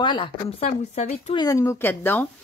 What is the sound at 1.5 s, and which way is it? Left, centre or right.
Speech, left.